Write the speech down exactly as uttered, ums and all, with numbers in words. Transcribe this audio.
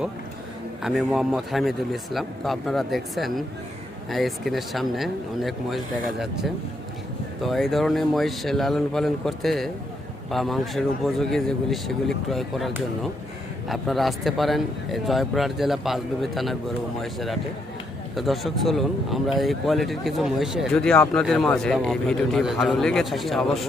আমি মোহাম্মদ হামিদুল ইসলাম। তো আপনারা দেখছেন স্ক্রিনের সামনে অনেক মহিষ দেখা যাচ্ছে। তো এই ধরনের মহিষ লালন পালন করতে বা মাংসের উপযোগী যেগুলি সেগুলি ক্রয় করার জন্য আপনারা আসতে পারেন এই জয়পুরহাট জেলা পাঁচবিবি থানা গরু মহিষের হাটে। তো দর্শক চলুন আমরা এই কোয়ালিটির কিছু মহিষের যদি আপনাদের মাঝে এই ভিডিওটি ভালো লেগে থাকে অবশ্যই।